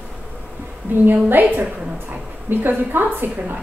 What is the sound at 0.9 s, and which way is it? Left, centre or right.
A woman's voice, right.